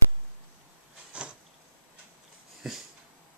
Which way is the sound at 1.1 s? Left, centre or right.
Right.